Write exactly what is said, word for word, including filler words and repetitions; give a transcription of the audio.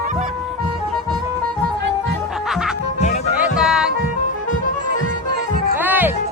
ए, सांग. ए.